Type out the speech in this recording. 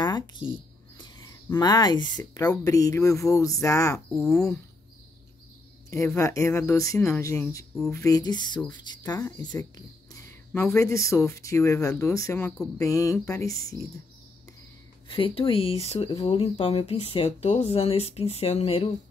Aqui. Mas, para o brilho, eu vou usar o Eva Doce não, gente. O verde soft, tá? Esse aqui. Mas o verde soft e o Eva Doce é uma cor bem parecida. Feito isso, eu vou limpar o meu pincel. Tô usando esse pincel número